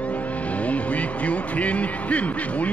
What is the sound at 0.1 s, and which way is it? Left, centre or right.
Speech, left.